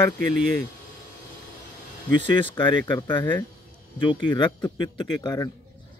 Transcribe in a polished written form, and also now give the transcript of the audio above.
के लिए विशेष कार्य करता है, जो कि रक्त पित्त के कारण।